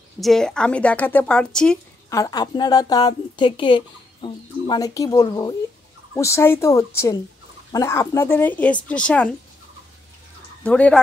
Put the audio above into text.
যে আমি দেখাতে পারছি আর আপনারা তা থেকে মানে কি বলবো উৎসাহিত হচ্ছেন, মানে আপনাদের এই এক্সপ্রেশান ধরে।